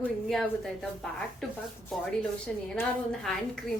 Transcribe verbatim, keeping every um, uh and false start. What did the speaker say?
ಹಿಂಗೆ ಆಗುತ್ತೆ ಆಯ್ತಾ, back to back body lotion, ಏನಾದ್ರು ಒಂದು ಹ್ಯಾಂಡ್ ಕ್ರೀಮ್.